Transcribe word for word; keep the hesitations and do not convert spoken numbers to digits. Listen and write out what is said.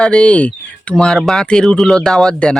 রে তোমার বাতের উঠুলো দাওয়াত দেন।